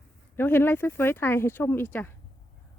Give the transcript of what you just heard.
เดี๋ยวเห็นอะไรสวยๆถ่ายให้ชมอีกจ้ะ